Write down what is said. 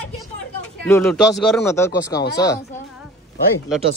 लु लु, टस गरौँ न त, कसको आउँछ है। ल, टस।